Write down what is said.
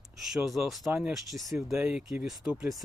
Що за останніх часів деякі відступляться.